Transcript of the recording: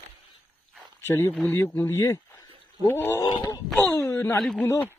चलिए कूदिए कूदिए, ओ, नाली कूदो।